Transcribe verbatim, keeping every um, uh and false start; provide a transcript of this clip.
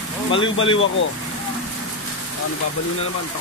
Baliw-baliw ako. Ah, nababaliw na naman.